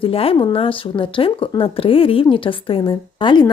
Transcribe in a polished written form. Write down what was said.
Розділяємо нашу начинку на три рівні частини. Далі.